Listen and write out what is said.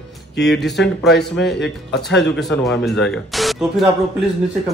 कि decent price में एक अच्छा एजुकेशन वहाँ मिल जाएगा। तो फिर आप लोग प्लीज़ नीचे।